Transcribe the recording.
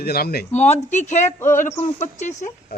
নাম নেই। মদটি খেয়ে ওরকম করছে সে।